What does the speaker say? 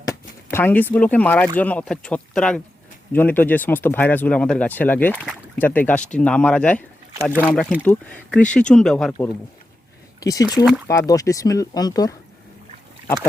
ফাঙ্গিসগুলোকে মারার জন্য, অর্থাৎ ছত্রাকজনিত যে সমস্ত ভাইরাসগুলো আমাদের গাছে লাগে, যাতে গাছটি না মারা যায়, তার জন্য আমরা কিন্তু কৃষিচুন ব্যবহার করব। কৃষিচুন বা 10 ডিসমিল অন্তর। আপনার।